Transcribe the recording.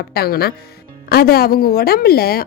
சாப்பிட்டாங்கன்னா அது அவங்க உடம்புல.